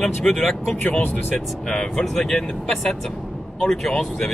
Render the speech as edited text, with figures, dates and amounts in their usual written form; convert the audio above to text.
Un petit peu de la concurrence de cette Volkswagen Passat. En l'occurrence, vous avez